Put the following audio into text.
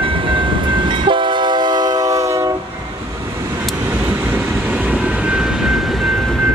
(no speech)